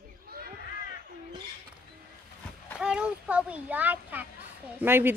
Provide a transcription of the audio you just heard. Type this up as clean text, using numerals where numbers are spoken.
Turtles probably like cactus. Maybe.